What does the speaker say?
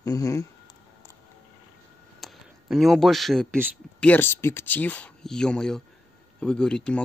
Угу. У него больше перспектив, ё-моё, выговорить не могу.